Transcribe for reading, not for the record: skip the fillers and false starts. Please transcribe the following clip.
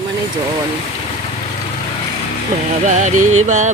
মানে জল, বাবা রে বাবা।